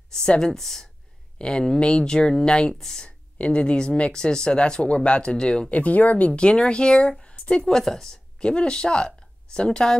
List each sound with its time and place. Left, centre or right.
0.1 s speech: centre
3.3 s speech: left
5.8 s speech: left
7.6 s speech: centre